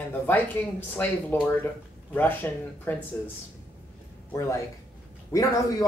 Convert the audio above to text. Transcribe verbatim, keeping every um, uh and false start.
And the Viking slave lord Russian princes were like, we don't know who you